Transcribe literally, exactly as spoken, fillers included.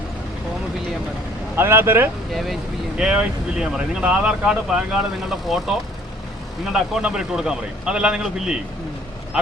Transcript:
Form fill ചെയ്യാൻ പറയും. അതിനകത്തൊരു K Y C fill ചെയ്യാൻ. K Y C fill ചെയ്യാൻ പറയും. നിങ്ങളുടെ ആധാർ card, pan card, നിങ്ങളുടെ ഫോട്ടോ, നിങ്ങളുടെ അക്കൗണ്ട് നമ്പർ ഇട്ട് കൊടുക്കാൻ പറയും. അതെല്ലാം നിങ്ങൾ ഫില്ല് ചെയ്യും.